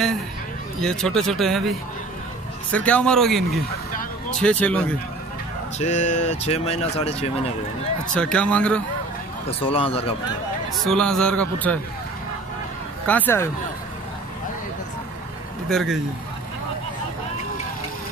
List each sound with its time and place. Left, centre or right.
0.7 s speech: centre
5.8 s speech: left
8.1 s speech: centre
9.6 s speech: centre
10.8 s speech: centre
13.0 s speech: centre
15.7 s speech: centre